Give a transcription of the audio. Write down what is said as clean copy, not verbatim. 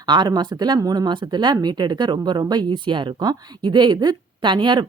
6 மாசத்துல, 3 மாசத்துல மீட்டெடுக்க ரொம்ப ரொம்ப ஈஸியாக இருக்கும். இதே இது தனியார்.